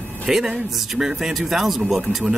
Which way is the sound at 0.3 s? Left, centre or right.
Centre.